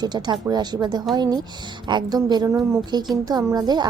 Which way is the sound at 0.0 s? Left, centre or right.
Centre.